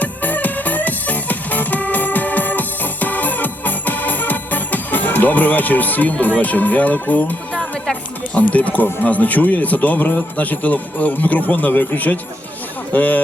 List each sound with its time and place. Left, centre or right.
0.0 s music: left
6.4 s speech: left
7.5 s music: centre
8.4 s speech: left